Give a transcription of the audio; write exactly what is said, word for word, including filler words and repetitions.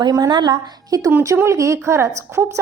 म्हणाला की तुमची मुलगी खरंच खूप.